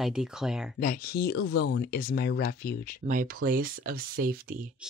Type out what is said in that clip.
I declare that He alone is my refuge, my place of safety.